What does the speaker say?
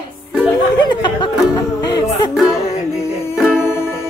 Smiling.